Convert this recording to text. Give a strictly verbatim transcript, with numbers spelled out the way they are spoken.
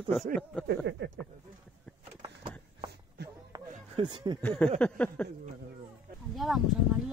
Sí. Sí. Allá vamos al.